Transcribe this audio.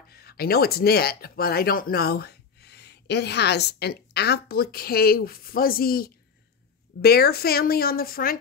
I know it's knit, but I don't know. It has an applique fuzzy bear family on the front.